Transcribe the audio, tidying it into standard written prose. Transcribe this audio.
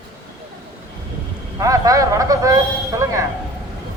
Sir வணக்கம் sir, சொல்லுங்கள்.